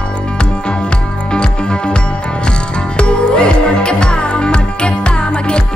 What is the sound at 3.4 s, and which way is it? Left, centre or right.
Music, left.